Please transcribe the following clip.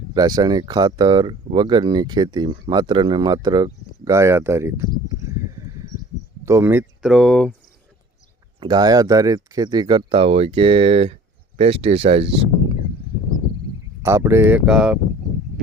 રાસાયણિક ખાતર વગરની ખેતી, માત્ર ને માત્ર ગાય આધારિત. તો મિત્રો, ગાય આધારિત ખેતી કરતા હોય કે પેસ્ટિસાઇડ્સ, આપણે એક આ.